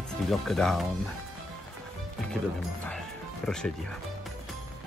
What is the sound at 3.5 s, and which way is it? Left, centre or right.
Speech, centre.